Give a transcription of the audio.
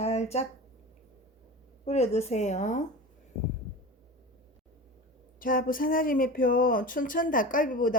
살짝 뿌려 드세요. 자, 부산 아지매표 춘천 닭갈비보다.